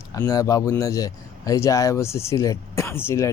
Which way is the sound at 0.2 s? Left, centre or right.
Centre.